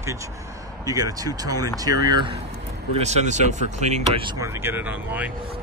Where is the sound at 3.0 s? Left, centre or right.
Right; by 5.3 s centre.